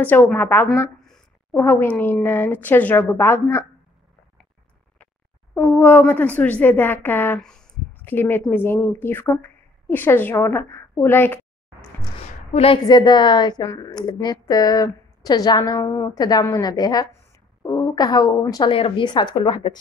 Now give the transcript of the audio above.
جو مع بعضنا، وهوين نتشجعوا ببعضنا. وما تنسوش زاده هكا كلمات مزيانين كيفكم يشجعونا، و like زاده البنات تشجعنا وتدعمونا بها. وكهو، وان شاء الله يا ربي يسعد كل وحده.